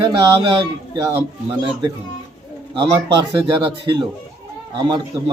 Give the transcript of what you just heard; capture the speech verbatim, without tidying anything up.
না, আমি মানে দেখুন, আমার পাশে যারা ছিল, আমার তো।